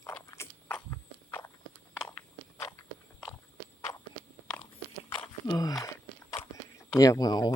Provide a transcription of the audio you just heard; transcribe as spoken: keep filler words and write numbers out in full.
โอ้ย เงียบเหงา